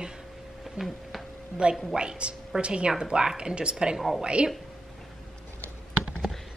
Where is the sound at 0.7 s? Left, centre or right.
Centre.